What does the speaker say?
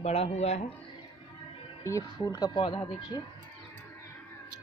बड़ा हुआ है। ये फूल का पौधा देखिए।